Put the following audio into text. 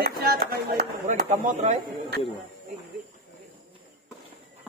Murag kamot, Roy.